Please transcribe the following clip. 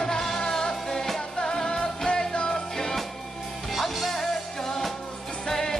Nothing ever played those skills. Unfair just the same.